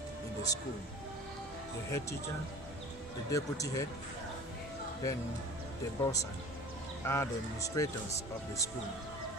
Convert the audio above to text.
In the school. The head teacher, the deputy head, then the bursar are the administrators of the school.